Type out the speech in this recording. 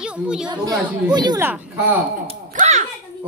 Yu, pu yu, pu yu la. Hka. Hka.